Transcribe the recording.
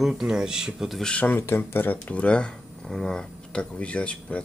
Grudnia dzisiaj podwyższamy temperaturę. Ona tak widać.